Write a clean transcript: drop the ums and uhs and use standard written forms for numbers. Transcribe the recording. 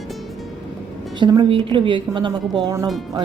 പക്ഷെ നമ്മൾ വീട്ടിൽ ഉപയോഗിക്കുമ്പോൾ നമുക്ക് ബോണും